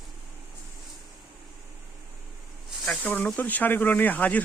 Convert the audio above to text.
একেবারে নতুন শাড়িগুলো নিয়ে হাজির।